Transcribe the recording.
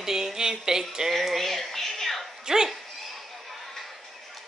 You faker. Drink.